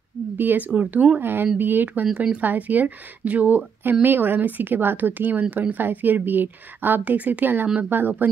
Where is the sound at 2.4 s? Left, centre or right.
Right.